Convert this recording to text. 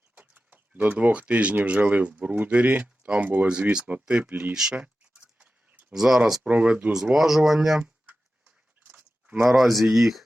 До 2 тижнів жили в брудері. Там було, звісно, тепліше. Зараз проведу зважування. Наразі їх